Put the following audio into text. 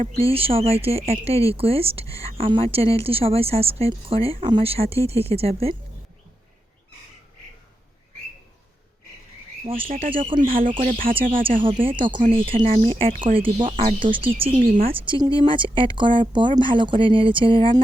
Please সবাইকে একটাই request, আমার চ্যানেলটি সবাই সাবস্ক্রাইব করে আমার সাথেই থেকে যাবেন। মশলাটা যখন ভালো করে ভাজা ভাজা হবে তখন এখানে আমি অ্যাড করে দিব 8-10টি চিংড়ি মাছ। চিংড়ি মাছ অ্যাড করার পর ভালো করে নেড়ে চেড়ে রান্না।